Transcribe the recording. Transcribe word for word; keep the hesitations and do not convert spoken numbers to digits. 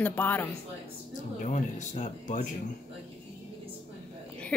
The bottom. There's like spillover I'm doing it. and It's not everything. So budging. like if you can be disciplined about your